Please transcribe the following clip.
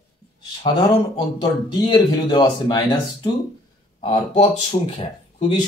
সাধারণ অন্তর ডি এর ভ্যালু দেওয়া আছে -2, আর পদ সংখ্যা খুবই।